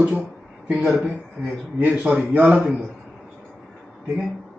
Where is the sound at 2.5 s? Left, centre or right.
Centre.